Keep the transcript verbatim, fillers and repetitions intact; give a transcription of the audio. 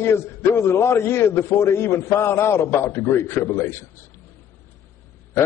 Is, there was a lot of years before they even found out about the Great Tribulations.